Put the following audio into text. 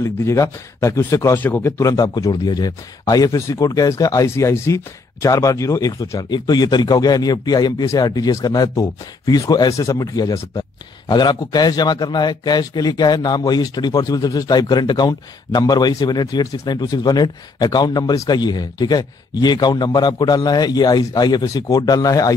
लिख दीजिएगा ताकि उससे क्रॉस चेक होकर तुरंत आपको जोड़ दिया जाए। IFSC code क्या है इसका? ICIC 0000104। एक तो ये तरीका हो गया, NEFT, IMPS या RTGS करना है तो फीस को ऐसे सबमिट किया जा सकता है। अगर आपको कैश जमा करना है, कैश के लिए क्या है, नाम वही study for civil services, type current account, number वही 7838692618, अकाउंट नंबर इसका ये है, ठीक है, ये अकाउंट नंबर आपको डालना है, ये IFSC code डालना है।